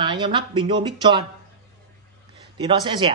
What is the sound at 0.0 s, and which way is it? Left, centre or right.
A woman's voice, centre.